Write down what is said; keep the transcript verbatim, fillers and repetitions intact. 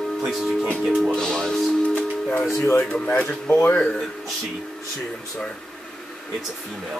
Places you can't get to otherwise. Now, is he like a magic boy or? It, she. She, I'm sorry. It's a female.